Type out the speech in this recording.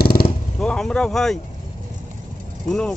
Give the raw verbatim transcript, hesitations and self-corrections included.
তো আমরা ভাই কোনো।